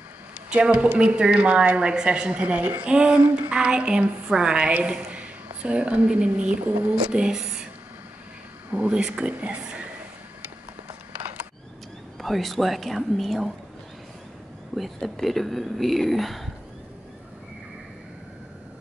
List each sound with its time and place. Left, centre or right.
0.5 s a woman's voice: right
7.1 s a sound: centre
8.8 s a woman's voice: centre
12.2 s speech: centre
14.8 s speech: centre